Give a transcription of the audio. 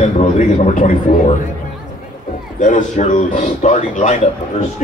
Rodriguez, number 24. That is your starting lineup.